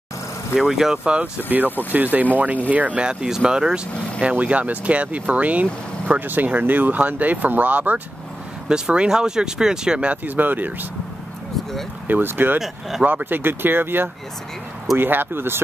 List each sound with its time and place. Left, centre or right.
0.6 s speech: centre
0.9 s speech: centre
1.9 s speech: right
8.6 s speech: centre
10.2 s speech: right
12.1 s speech: right
12.5 s speech: centre
13.0 s speech: right